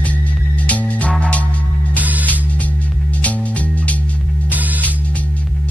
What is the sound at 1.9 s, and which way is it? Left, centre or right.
Music, right.